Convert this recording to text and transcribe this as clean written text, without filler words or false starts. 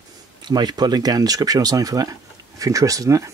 I may put a link down in the description or something for that, if you're interested in that.